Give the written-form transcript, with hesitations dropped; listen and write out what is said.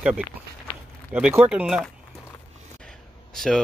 Gotta be quicker than that. So